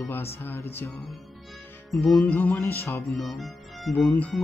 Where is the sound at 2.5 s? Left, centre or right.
Left.